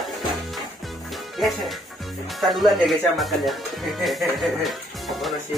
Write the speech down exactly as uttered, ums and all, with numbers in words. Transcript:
Guys, kita duluan ya guys ya makan ya. Nasi.